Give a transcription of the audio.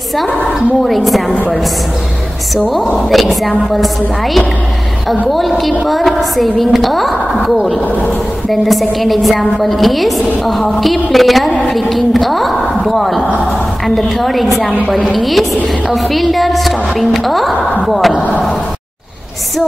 Some more examples. So the examples like a goalkeeper saving a goal. Then the second example is a hockey player flicking a ball. And the third example is a fielder stopping a ball. So